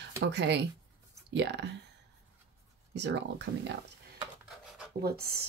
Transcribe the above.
Okay, yeah. These are all coming out. Let's